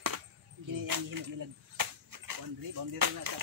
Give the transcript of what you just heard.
Kini ang gihimo nila kuan diri, boundary na sa.